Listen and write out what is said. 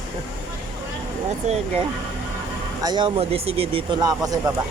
Eh, sige. Ayaw mo, di sige, dito na ako sa ibaba.